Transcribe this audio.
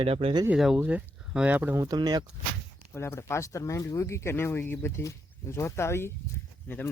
આપણે નથી જવું છે. હવે આપણે હું તમને એક ઓલે આપણે પાસ્તર માંડવી ઉગી કે નહીં ઉગી બધી જોતા આવીએ ને તમને.